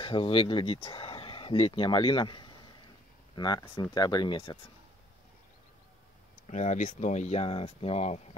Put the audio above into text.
Выглядит летняя малина на сентябрь месяц. Весной я снимал.